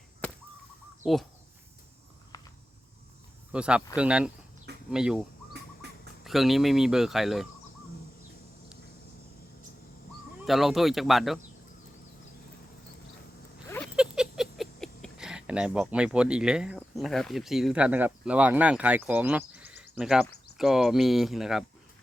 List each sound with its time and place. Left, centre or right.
1.0 s speech: centre
2.3 s cricket: centre
3.5 s speech: centre
6.2 s speech: centre
10.4 s speech: centre
13.7 s a sound: centre
13.9 s speech: centre